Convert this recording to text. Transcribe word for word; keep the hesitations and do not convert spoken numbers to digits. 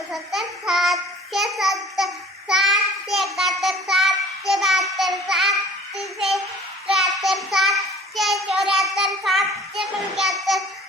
सत्तर, सातशे सत्तर, सातशे एकाहत्तर, सातशे बहात्तर, सातशे त्र्याहत्तर, सातशे चौऱ्याहत्तर, सातशे पंच्याहत्तर.